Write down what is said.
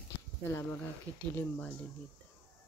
याला बघा किती लिंब आलेली आहेत.